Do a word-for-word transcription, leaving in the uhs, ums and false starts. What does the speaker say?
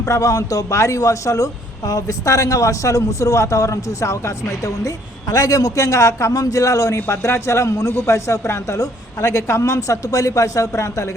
ప్రభావంతో భారీ వర్షాలు, విస్తారంగా వర్షాలు, ముసురు వాతావరణం చూసే అవకాశం అయితే ఉంది. అలాగే ముఖ్యంగా ఖమ్మం జిల్లాలోని భద్రాచలం, మునుగు పరిసర ప్రాంతాలు, అలాగే ఖమ్మం, సత్తుపల్లి పరిసర ప్రాంతాలు.